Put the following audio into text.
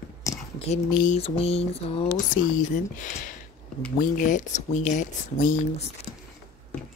Getting these wings all season. Wingettes, wingettes, wings.